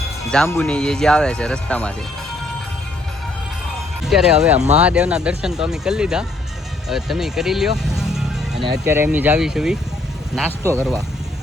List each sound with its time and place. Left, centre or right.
0.3 s speech: centre
4.0 s speech: centre
4.5 s speech: centre
4.8 s speech: centre